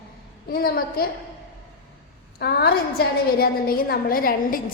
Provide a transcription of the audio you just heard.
ഇനി നമുക്ക് 6 ഇഞ്ചാണ് വരിക എന്നുണ്ടെങ്കിൽ നമ്മൾ 2 ഇഞ്ച്.